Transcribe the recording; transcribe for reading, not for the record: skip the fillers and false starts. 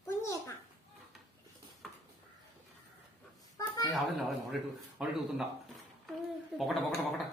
കുഞ്ഞേക്കാം. ഏയ്, അതല്ല അതല്ല, അവിടെ ഇട്ട് കുത്തണ്ട. പോക്കട്ടെ പോക്കട്ടെ പോക്കട്ടെ.